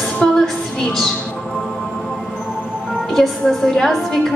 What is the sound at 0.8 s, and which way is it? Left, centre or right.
Speech, centre.